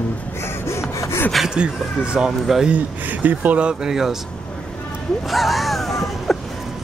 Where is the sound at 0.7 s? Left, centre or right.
Left.